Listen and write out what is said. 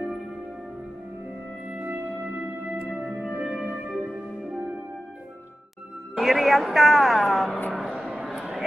In realtà.